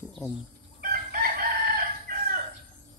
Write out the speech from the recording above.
Om.